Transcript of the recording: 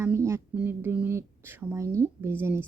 আমি 1 minute 2 minute সময় নিয়ে ভেজে নিচ্ছি।